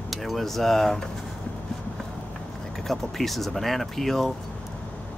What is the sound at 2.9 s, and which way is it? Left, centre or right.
Speech, centre.